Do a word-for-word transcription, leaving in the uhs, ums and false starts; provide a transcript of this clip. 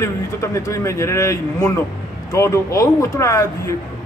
Witũ ta nĩ twĩmenyererei mũno, tondũ o ũguo tũrathiĩ.